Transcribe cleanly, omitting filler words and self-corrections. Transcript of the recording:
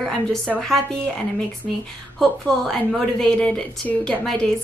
I'm just so happy, and it makes me hopeful and motivated to get my days